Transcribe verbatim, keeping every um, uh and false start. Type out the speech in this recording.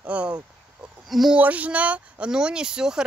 Можно, но не все хорошо.